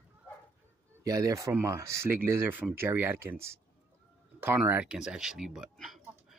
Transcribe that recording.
Yeah, they're from Slick Lizard from Jerry Atkins. Connor Atkins, actually, but.